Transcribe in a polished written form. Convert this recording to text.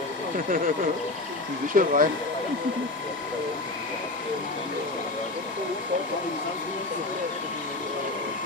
Sicher rein.